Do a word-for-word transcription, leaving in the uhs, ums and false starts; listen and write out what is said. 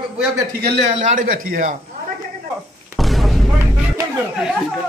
या बैठी के ले, ले आड़े बैठी है।